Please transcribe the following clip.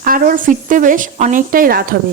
আর ওর ফিরতে বেশ অনেকটাই রাত হবে।